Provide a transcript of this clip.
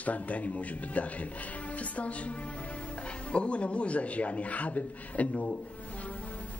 فستان ثاني موجود بالداخل. فستان شو؟ هو نموذج، يعني حابب انه.